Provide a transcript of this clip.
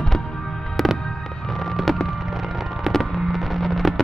(no speech)